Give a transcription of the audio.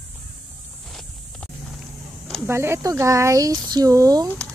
Bale, ito guys, yung